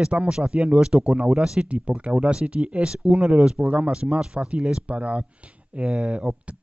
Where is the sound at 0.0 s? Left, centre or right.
Right.